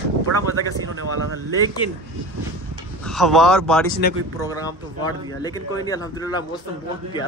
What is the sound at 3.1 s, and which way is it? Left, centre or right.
Speech, centre.